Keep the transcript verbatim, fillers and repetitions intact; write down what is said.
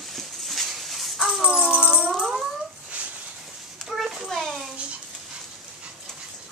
Aww. Brooklyn.